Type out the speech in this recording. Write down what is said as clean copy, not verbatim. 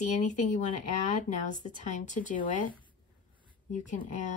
See anything you want to add, now's the time to do it. You can